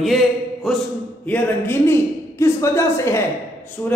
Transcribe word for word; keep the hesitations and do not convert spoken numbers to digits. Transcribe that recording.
ये हुस्न, ये रंगीनी किस वजह से है? सूरज।